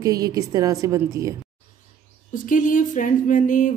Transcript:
कि ये किस तरह से बनती है। उसके लिए फ्रेंड्स मैंने